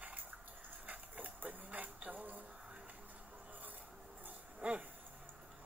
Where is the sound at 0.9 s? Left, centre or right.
Right.